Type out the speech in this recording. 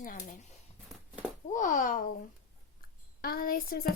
Zaczynamy. Wow! Ale jestem.